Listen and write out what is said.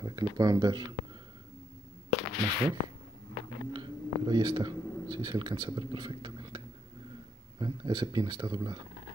Para que lo puedan ver mejor. Pero ahí está, sí se alcanza a ver perfectamente. ¿Ven? Ese pin está doblado.